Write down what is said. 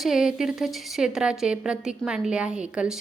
हे तीर्थक्षेत्राचे प्रतीक मानले आहे. कलश.